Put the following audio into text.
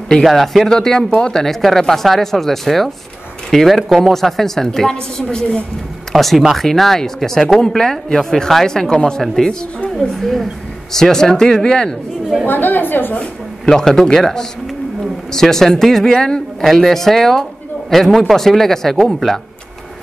Y cada cierto tiempo tenéis que repasar esos deseos y ver cómo os hacen sentir. Iván, eso es imposible. Os imagináis que se cumple y os fijáis en cómo os sentís. Si os sentís bien... ¿Cuántos deseos son? Los que tú quieras. Si os sentís bien, el deseo es muy posible que se cumpla.